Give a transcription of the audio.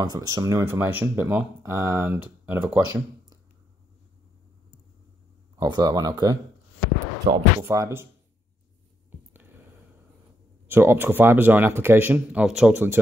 Some new information, a bit more, and another question. Hopefully that went okay. So optical fibers. So optical fibers are an application of total internal